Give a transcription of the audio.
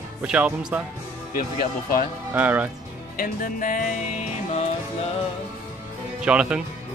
Which album's that? The Unforgettable Fire. All right. In the name of love. Jonathan?